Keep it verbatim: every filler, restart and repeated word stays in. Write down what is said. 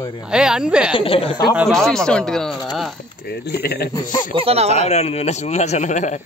ஏய் அன்பே, குடிச்சிட்டு வந்துட்டுக்கிறானடா. சும்மா சொன்னேன்.